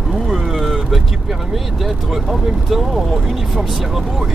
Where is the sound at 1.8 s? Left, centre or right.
Centre.